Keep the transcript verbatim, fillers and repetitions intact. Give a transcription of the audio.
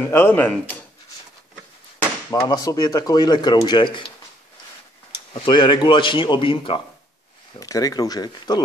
Element má na sobě takovejhle kroužek a to je regulační objímka. Který kroužek? Tohle.